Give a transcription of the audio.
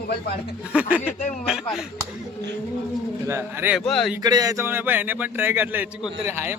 Mobile पाड, आम्ही येतोय, मोबाईल पाड. चला, अरे इकडे यायचं म्हणून बा, याने पण ट्रॅक घातला, याची कोणतरी आहे.